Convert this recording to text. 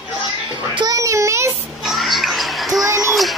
20 miss, 20.